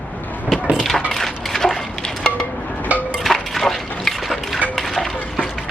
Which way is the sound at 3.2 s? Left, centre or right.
Centre.